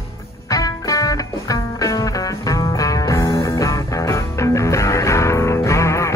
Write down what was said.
(no speech)